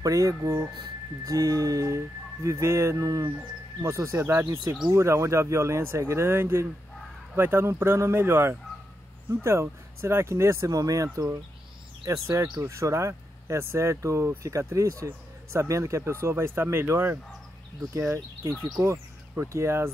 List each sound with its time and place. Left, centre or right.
0.0 s music: right
3.8 s speech: right
10.7 s music: right
12.1 s speech: right